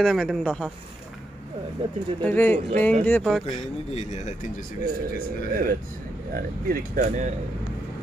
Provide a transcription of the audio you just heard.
Edemedim daha. Latinceleri zor zaten. Rengi bak. Çok önemli değil ya Latincesi biz Türkçesini öyle. Evet. Yani bir iki tane.